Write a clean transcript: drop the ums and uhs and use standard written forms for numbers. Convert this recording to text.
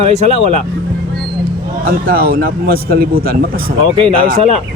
Naay sala, wala? Ang tao na mas kalibutan makasala. Okay, naay sala.